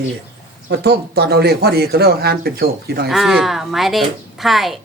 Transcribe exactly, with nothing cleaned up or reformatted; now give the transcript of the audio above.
มาท่วมตอนเอาเลขพอดีก็เลยว่าหานเป็นโชคพี่น้อง อ่า ซี่ หมายเลขท้าย